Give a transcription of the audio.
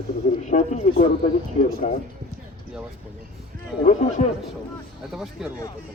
В счете Егор Удовиченко. Я вас понял. 8-6. Хорошо. Это ваш первый опыт.